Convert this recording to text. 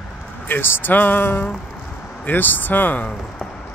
It's time. It's time.